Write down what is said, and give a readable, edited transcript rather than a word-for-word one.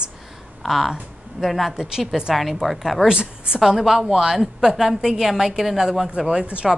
They're not the cheapest ironing board covers, so I only bought one, but I'm thinking I might get another one because I really like the